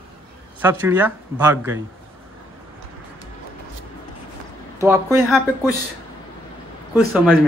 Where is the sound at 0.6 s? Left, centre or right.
Centre.